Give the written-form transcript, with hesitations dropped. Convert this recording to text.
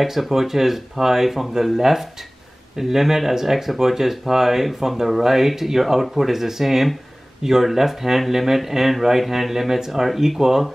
X approaches pi from the left, limit as x approaches pi from the right, your output is the same. Your left hand limit and right hand limits are equal.